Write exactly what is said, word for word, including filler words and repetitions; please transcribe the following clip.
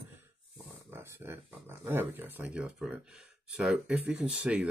Right, that's it, like that. There we go. Thank you. That's brilliant. So if you can see